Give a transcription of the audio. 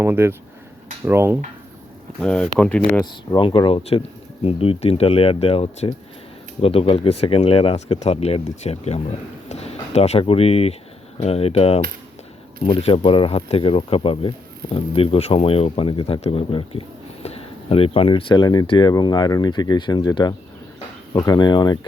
আমাদের রং কন্টিনিউয়াস রং করা হচ্ছে, 2-3টা লেয়ার দেওয়া হচ্ছে। গতকালকে সেকেন্ড লেয়ার, আজকে থার্ড লেয়ার দিচ্ছি আর কি আমরা। তো আশা করি এটা মরিচা পড়ার হাত থেকে রক্ষা পাবে, দীর্ঘ সময়েও পানিতে থাকতে পারবে আর কি। আর এই পানির স্যালাইনিটি এবং আয়রনিফিকেশন যেটা, ওখানে অনেক।